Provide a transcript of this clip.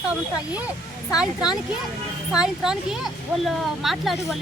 ఉంటాయి. సాయంత్రానికి వాళ్ళు మాట్లాడి వాళ్ళు.